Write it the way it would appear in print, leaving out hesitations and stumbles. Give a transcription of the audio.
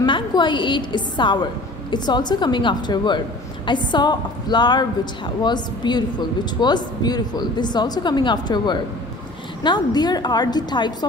Mango I ate is sour. It's also coming after verb. I saw a flower which was beautiful, This is also coming after verb. Now there are the types of